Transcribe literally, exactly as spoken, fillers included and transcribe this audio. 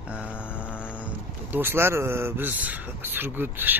Do'stlar, biz Surgut.